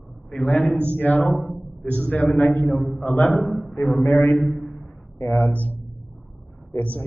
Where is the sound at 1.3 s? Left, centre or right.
Centre.